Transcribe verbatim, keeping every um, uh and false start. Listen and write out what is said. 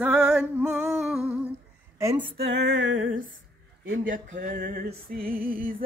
Sun, moon, and stars in their courses.